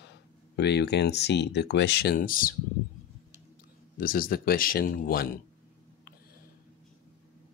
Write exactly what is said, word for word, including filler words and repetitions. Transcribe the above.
Where you can see the questions. This is the question one.